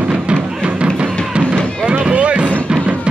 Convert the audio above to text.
Well done, boys.